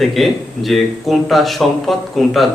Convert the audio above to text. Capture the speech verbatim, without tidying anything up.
থেকে যে কোনটা সম্পদ, কোনটা।